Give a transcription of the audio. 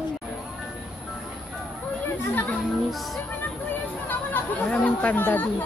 Guys, maraming panda dito.